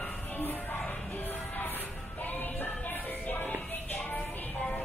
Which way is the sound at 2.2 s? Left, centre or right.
Left.